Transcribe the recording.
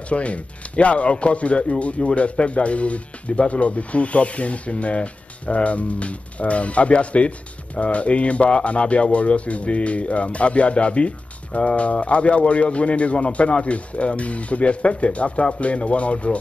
Twin. Yeah, of course, you would expect that it will be the battle of the two top teams in Abia State. Enyimba and Abia Warriors is the Abia Derby. Abia Warriors winning this one on penalties, to be expected after playing a 1-1 draw.